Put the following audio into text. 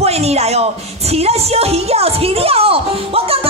8年来哦，饲咱小鱼仔，饲了哦，我感觉。